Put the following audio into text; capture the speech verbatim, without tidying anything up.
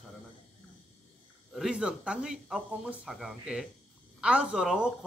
Reason tangui o kokno saka hingke a jorao.